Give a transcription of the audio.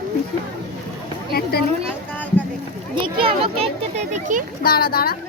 একটা নে। দেখি, আমাকে একটা দে দেখি। দাঁড়া দাঁড়া।